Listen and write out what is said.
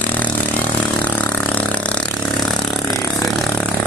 Diesel.